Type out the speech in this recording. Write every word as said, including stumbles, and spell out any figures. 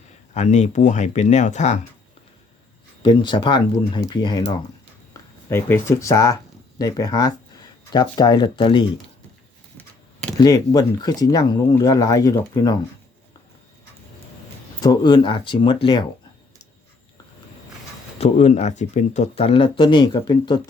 อันนี้ปู่ให้เป็นแนวทาง เป็นสะพานบุญให้พี่ให้น้อง ได้ไปศึกษาได้ไปหาจับใจลอตเตอรี่ เลขเบิ้ลคือสิยั่งลงเหลือหลายอยู่ดอกพี่น้อง ตัวอื่นอาจสิหมดแล้ว ตัวอื่นอาจสิเป็นตัวตันและตัวนี้ก็เป็นตัว